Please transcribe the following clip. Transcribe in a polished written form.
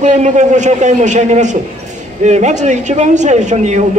演目をご紹介申し上げます。まず一番最初に踊